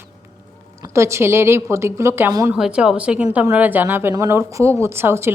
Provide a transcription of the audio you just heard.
তো ছেলের এই প্রতীকগুলো কেমন হয়েছে অবশ্যই কিন্তু আপনারা জানাবেন। মানে ওর খুব উৎসাহ ছিল।